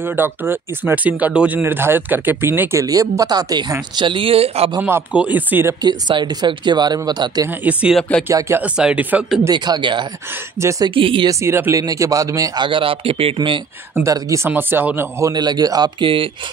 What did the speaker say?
हुए डॉक्टर इस मेडिसिन का डोज निर्धारित करके पीने के लिए बताते हैं। चलिए अब हम आपको इस सिरप के साइड इफ़ेक्ट के बारे में बताते हैं। इस सिरप का क्या क्या साइड इफ़ेक्ट देखा गया है। जैसे कि ये सिरप लेने के बाद में अगर आपके पेट में दर्द की समस्या होने लगे, आपके